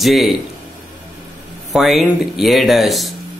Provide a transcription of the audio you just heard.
J. Find A dash.